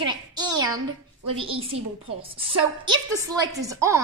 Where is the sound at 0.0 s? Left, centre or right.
Centre.